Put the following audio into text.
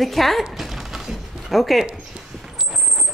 The cat? Okay.